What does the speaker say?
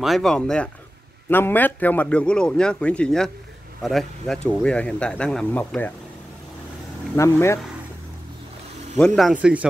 Mái vòm đây ạ. 5 mét theo mặt đường quốc lộ nhá quý anh chị nhá. Ở đây gia chủ bây giờ hiện tại đang làm mộc đây ạ. 5 mét vẫn đang sinh sống.